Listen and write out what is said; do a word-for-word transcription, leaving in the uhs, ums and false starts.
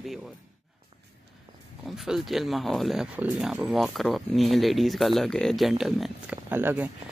भी और full chill माहौल है, फुल यहाँ पर वॉक करो अपनी, लेडीज़ का अलग है, जेंटलमैन का अलग है।